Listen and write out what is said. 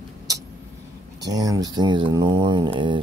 Damn, this thing is annoying.